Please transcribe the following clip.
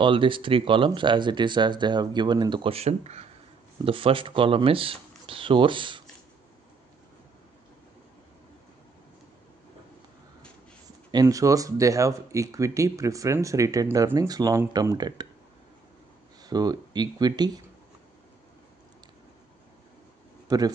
All these three columns as it is, as they have given in the question. The first column is source. In source they have equity, preference, retained earnings, long-term debt. So equity,